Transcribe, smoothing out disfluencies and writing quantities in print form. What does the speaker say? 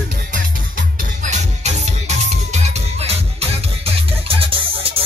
(no speech)